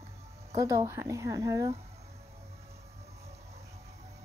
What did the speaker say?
嗰度行嚟行去咯。